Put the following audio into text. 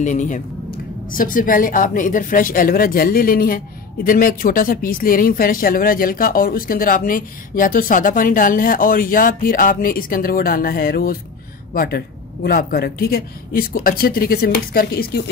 लेनी है। सबसे पहले आपने इधर fresh aloe vera gel ले लेनी है। इधर मैं एक छोटा सा पीस ले रही हूँ fresh aloe vera gel का, और उसके अंदर आपने या तो सादा पानी डालना है और या फिर आपने इसके अंदर वो डालना है रोज़ वाटर, गुलाब का रस, ठीक है। इसको अच्छे तरीके से मिक्स करके इसकी।